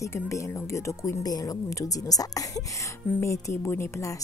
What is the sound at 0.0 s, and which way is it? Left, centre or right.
A woman's voice, left.